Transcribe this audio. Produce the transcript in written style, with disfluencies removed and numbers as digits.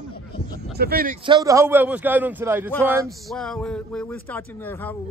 So Phoenix, tell the whole world what's going on today, the times. Well, we're starting.